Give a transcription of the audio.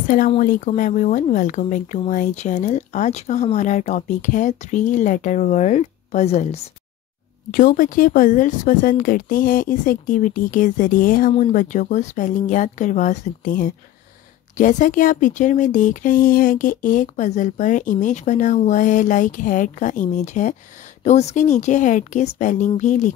अस्सलामुअलैकुम everyone, welcome back to my channel। आज का हमारा टॉपिक है 3 letter word puzzles. जो बच्चे पज़ल्स पसंद करते हैं, इस एक्टिविटी के ज़रिए हम उन बच्चों को स्पेलिंग याद करवा सकते हैं। जैसा कि आप पिक्चर में देख रहे हैं कि एक पज़ल पर इमेज बना हुआ है, लाइक हैट का इमेज है, तो उसके नीचे हैट के स्पेलिंग भी लिखी।